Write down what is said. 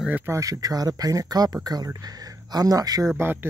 Or if I should try to paint it copper colored. I'm not sure about